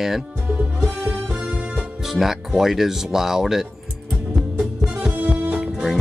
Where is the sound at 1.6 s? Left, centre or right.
Right.